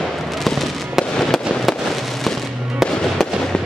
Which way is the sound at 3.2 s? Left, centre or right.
Centre.